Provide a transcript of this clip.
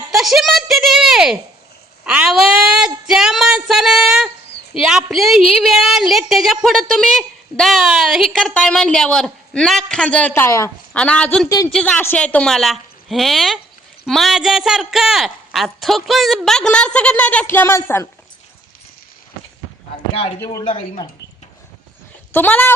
तशी म्हणते देवे. आव, ज्या माणसानं आपली ही वेळ आणली त्याच्या पुढे तुम्ही ही करताय म्हणल्यावर नाक खांजळताय आणि अजून त्यांचीच आशा आहे तुम्हाला. हे माझ्यासारखं थकून बघणार सगळं नाही असल्या माणसानं. गाडी ते ओढला काही मागे. तुम्हाला.